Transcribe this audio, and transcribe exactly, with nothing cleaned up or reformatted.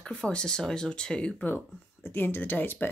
Sacrifice a size or two, but at the end of the day, it's better.